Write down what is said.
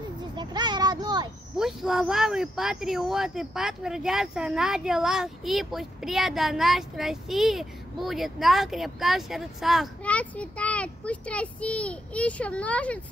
За край родной. Пусть слова мы, патриоты, подтвердятся на делах, и пусть преданность России будет накрепко в сердцах. Процветает пусть Россия, еще множится.